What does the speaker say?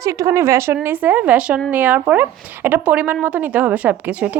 একটুখানি বেসন নিছে, বেসন নেওয়ার পরে এটা পরিমাণ মতো নিতে হবে সব কিছু, ঠিক।